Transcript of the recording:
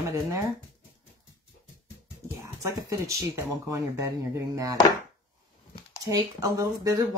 It in there. Yeah, it's like a fitted sheet that won't go on your bed and you're getting mad at it. Take a little bit of